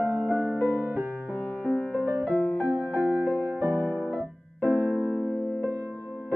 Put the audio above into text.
(no speech)